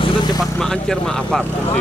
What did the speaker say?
C'est un département entièrement à part.